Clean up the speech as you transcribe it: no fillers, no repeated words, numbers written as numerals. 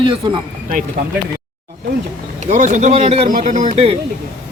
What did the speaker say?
చేస్తున్నాం. గౌరవ చంద్రబాబు నాయుడు గారు మాట్లాడినటువంటి.